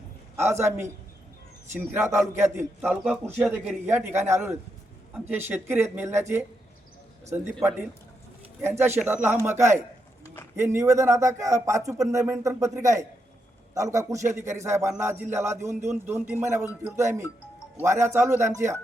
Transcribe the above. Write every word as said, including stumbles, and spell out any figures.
आज आम्ही शिंदखेडा तालुक्यातील तालुका कृषी अधिकारी या ठिकाणी आलो आहेत. आमचे शेतकरी आहेत मेलण्याचे संदीप पाटील यांच्या शेतातला हा मका आहे. हे निवेदन आता का पाचवी पण निमंत्रण पत्रिका आहे. तालुका कृषी अधिकारी साहेबांना जिल्ह्याला देऊन देऊन दोन तीन महिन्यापासून फिरतोय आम्ही. वाऱ्या चालू आहेत आमच्या.